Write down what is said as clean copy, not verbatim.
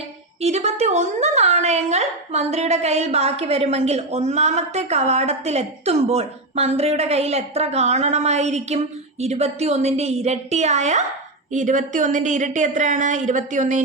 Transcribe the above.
21 നാണയങ്ങൾ മന്ത്രിയുടെ കയ്യിൽ ബാക്കി വരുമെങ്കിൽ ഒന്നാമത്തെ കവാടത്തിലെത്തുമ്പോൾ മന്ത്രിയുടെ കയ്യിൽ എത്ര കാണണമായിരിക്കും? 21-ന്റെ ഇരട്ടിയായ, 21-ന്റെ ഇരട്ടി എത്രയാണ്? 21.